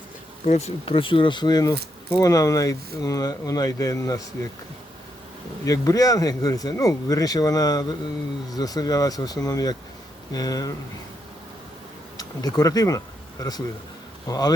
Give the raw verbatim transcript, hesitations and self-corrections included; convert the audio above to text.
Про, цю- про цю рослину. Ну, вона, вона, й- вона, вона йде у нас як, як бур'ян, як говориться. Ну, верніше, вона е, заселялася в основному як е, декоративна рослина. О, але